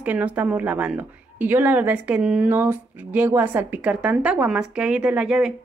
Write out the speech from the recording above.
Que no estamos lavando. Y yo la verdad es que no llego a salpicar tanta agua más que ahí de la llave.